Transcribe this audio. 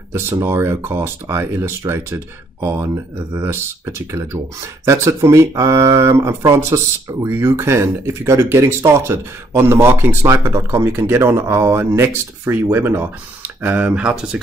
the scenario cast I illustrated on this particular draw. That's it for me. I'm Francis. You can, if you go to getting started on themarkingsniper.com, you can get on our next free webinar, how to